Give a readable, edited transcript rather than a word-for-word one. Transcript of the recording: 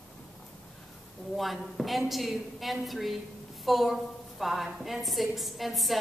1 and 2 and 3, 4, 5 and 6 and 7.